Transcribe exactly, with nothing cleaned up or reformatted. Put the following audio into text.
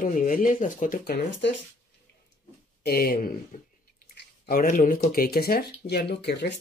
Niveles, las cuatro canastas. Eh, ahora lo único que hay que hacer, ya lo que resta.